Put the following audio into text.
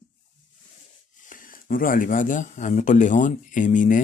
نروح على اللي بعدها، عم يقول لي هون Emine.